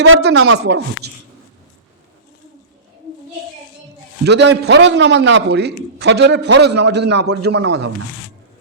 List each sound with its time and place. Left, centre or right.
0.0 s a man's voice: right
4.3 s a man's voice: right